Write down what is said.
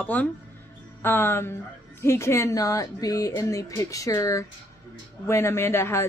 He cannot be in the picture when Amanda has